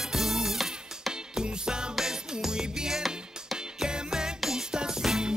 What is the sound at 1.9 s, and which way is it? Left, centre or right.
Music, centre.